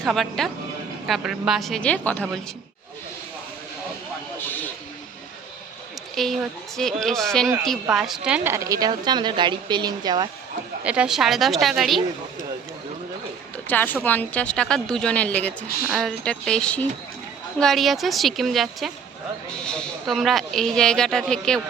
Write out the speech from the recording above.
খাবারটা, তারপর বাসে যেয়ে কথা বলছি। এই হচ্ছে SNT bus stand, আর এটা হচ্ছে আমাদের গাড়ি পেলিং যাওয়ার। এটা 10:30টার গাড়ি, তো 450 টাকা দুজনের লেগেছে। আর এটা একটা এসি গাড়ি আছে, সিকিম যাচ্ছে। তোমরা এই জায়গাটা থেকে।